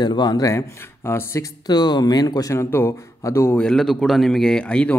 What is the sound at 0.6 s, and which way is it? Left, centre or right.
Speech, left.